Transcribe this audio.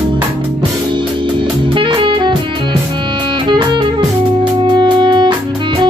(no speech)